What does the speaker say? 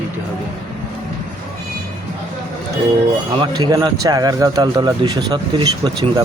দিতে হবে। তো আমার ঠিকানা হচ্ছে আগারগাঁও তালতলা 236 পশ্চিম।